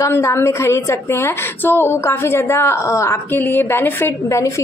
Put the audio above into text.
कम दाम में खरीद सकते हैं। सो वो काफ़ी ज़्यादा आपके लिए बेनिफिशियल।